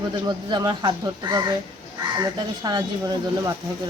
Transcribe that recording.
বিপদের মধ্যে যে আমার হাত ধরতে পারবে, আমি তাকে সারা জীবনের জন্য মাথায় করে।